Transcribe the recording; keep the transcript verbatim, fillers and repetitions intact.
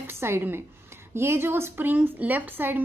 Side में। ये जो spring left side.